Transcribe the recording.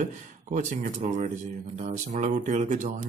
Coaching provide ചെയ്യുന്നുണ്ട്. ആവശ്യമുള്ള കുട്ടികൾക്ക് ജോയിൻ.